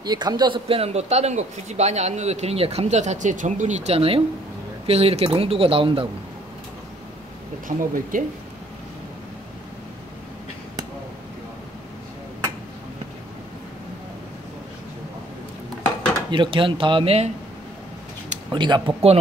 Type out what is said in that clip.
이 감자 수프에는 뭐 다른 거 굳이 많이 안 넣어도 되는 게 감자 자체에 전분이 있잖아요. 그래서 이렇게 농도가 나온다고. 담아볼게. 이렇게 한 다음에 우리가 볶아.